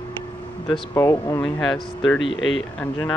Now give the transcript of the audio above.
This boat only has 38 engine